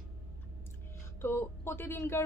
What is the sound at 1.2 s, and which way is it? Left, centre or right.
Speech, left.